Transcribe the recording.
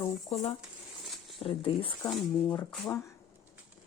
Рукола, редиска, морква.